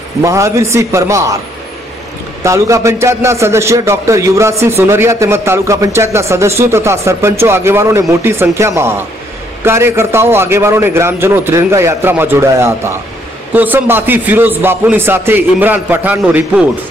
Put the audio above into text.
મહાવીરસિંહ પરમાર, તાલુકા પંચાયતના સદસ્ય ડોક્ટર યુવરાજસિંહ સોનરિયા તેમજ તાલુકા પંચાયતના સદસ્યો તથા સરપંચો, આગેવાનોને મોટી સંખ્યામાં કાર્યકર્તાઓ, આગેવાનો અને ગ્રામજનો ત્રિરંગા યાત્રામાં જોડાયા હતા. કોસંબાથી ફિરોઝ બાપુની સાથે ઇમરાન પઠાણનો રિપોર્ટ.